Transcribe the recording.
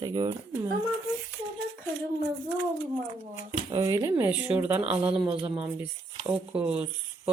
Gördün mü? Ama bu sarı kırmızı olmalı. Öyle mi? Şuradan alalım o zaman biz. Okus.